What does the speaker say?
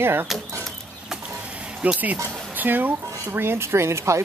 Here, you'll see 2 3-inch drainage pipes.